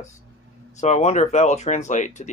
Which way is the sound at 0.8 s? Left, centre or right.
Left.